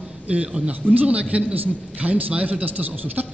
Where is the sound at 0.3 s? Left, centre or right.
Right.